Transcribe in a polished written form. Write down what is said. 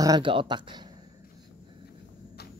Olahraga otak.